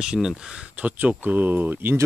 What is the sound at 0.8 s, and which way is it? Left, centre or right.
Speech, right.